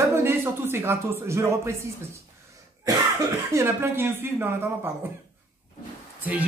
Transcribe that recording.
Abonner surtout, c'est gratos. Je le reprécise parce qu'il y en a plein qui nous suivent, mais en attendant, pardon. C'est